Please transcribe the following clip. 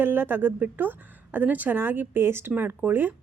ಎಲ್ಲ ತೆಗೆದ್ಬಿಟ್ಟು ಅದನ್ನು ಚೆನ್ನಾಗಿ ಪೇಸ್ಟ್ ಮಾಡ್ಕೊಳ್ಳಿ.